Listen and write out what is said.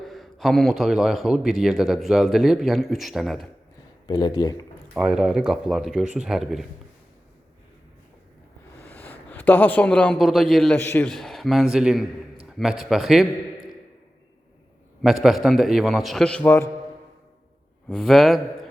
Hamam otağı ilə ayaq yolu bir yerdə də düzəldilib, yəni 3 dənədir. Belə deyək, ayrı-ayrı qapılardır, görürsünüz hər biri. Daha sonra burada yerləşir mənzilin mətbəxi. Mətbəxdən də eyvana çıxış var və.